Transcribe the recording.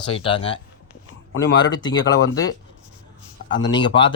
சொல்லிட்டாங்க. உடனே மறுபடியும் திங்கக்கிழமை வந்து அந்த நீங்கள் பார்த்து.